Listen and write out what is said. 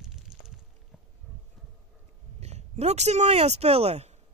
Brauksim mājās, Pele!